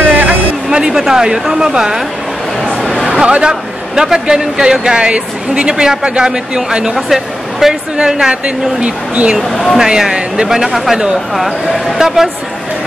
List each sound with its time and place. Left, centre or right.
0.0 s a sound: right
0.7 s a man's voice: centre
2.6 s a sound: centre
3.3 s a woman's voice: right
3.9 s a woman's voice: centre
8.5 s a woman's voice: right
9.4 s speech: centre
9.8 s a man's voice: centre
10.6 s a man's voice: centre